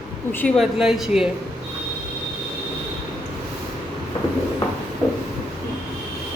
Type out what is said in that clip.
उशी बदलायची आहे.